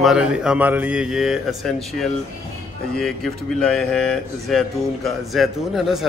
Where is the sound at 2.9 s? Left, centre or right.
Centre.